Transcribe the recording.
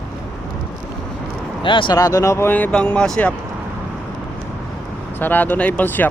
Ayan, sarado na po yung ibang mga shop. Sarado na ibang shop.